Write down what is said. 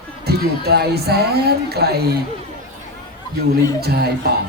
ที่อยู่ไกลแสนไกล อยู่ริมชายป่า